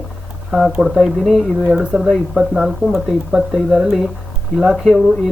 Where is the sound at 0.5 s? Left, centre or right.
Centre.